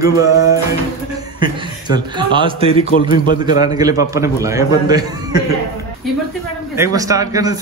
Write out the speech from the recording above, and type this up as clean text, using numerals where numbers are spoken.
Bye. चल आज तेरी कोल्ड ड्रिंक बंद कराने के लिए पापा ने बुलाया बंदे। एक बार स्टार्ट करने।